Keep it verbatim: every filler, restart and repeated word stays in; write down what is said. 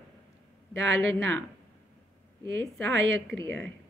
डालना ये सहायक क्रिया है।